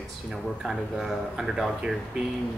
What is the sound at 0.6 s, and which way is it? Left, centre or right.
Speech, centre.